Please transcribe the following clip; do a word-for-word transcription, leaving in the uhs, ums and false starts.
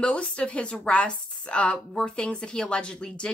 Most of his arrests uh, were things that he allegedly did.